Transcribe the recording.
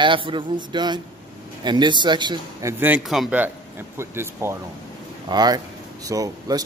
Half of the roof done and this section, and then come back and put this part on. All right, so let's